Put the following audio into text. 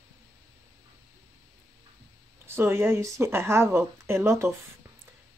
So yeah, you see I have a lot of